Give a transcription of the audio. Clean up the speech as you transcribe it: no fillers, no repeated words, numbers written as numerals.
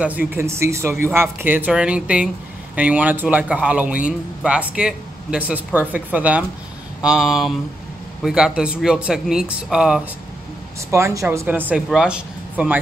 As you can see, so if you have kids or anything and you want to do like a Halloween basket, this is perfect for them. We got this Real Techniques sponge, I was gonna say brush, for my